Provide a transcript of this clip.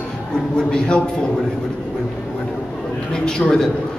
Would be helpful, would make sure that